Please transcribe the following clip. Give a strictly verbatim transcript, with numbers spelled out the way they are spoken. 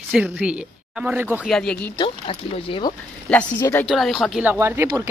Se ríe. Hemos recogido a Dieguito, aquí lo llevo. La silleta y todo la dejo aquí en la guardia porque